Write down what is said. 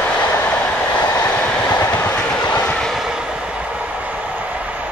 (no speech)